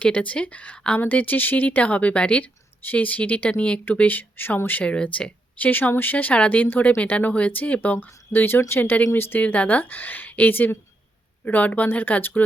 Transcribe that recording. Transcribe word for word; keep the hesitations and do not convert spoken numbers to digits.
কেটেছে। আমাদের যে সিঁড়িটা হবে বাড়ির, সেই সিঁড়িটা নিয়ে একটু বেশ সমস্যায় রয়েছে। সেই সমস্যা সারাদিন ধরে মেটানো হয়েছে এবং দুইজন সেন্টারিং মিস্ত্রির দাদা এই যে রড বাঁধার কাজগুলো।